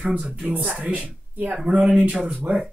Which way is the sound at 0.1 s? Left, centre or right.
Right.